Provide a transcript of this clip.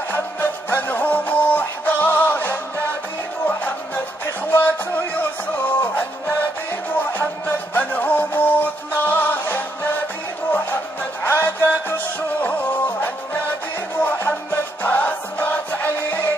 محمد. من هم 11؟ النبي محمد. إخوة يوسف النبي محمد. من هم 12؟ النبي محمد. عدد الشهور النبي محمد. أصلت عليه.